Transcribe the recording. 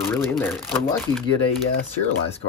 Really in there. If we're lucky, get a serialized card.